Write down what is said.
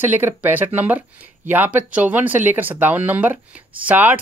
से लेकर 65 नंबर, यहाँ पे 54 से लेकर 57 नंबर, 60।